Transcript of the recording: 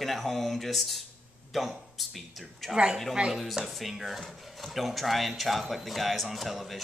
At home, just don't speed through chopping. You don't want to lose a finger. Don't try and chop like the guys on television.